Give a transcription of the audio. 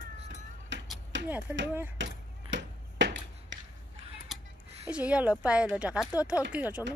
Nhà thất luôn. Cái gì giờ lỡ bay lỡ trả cá tua thôi kia ở trong.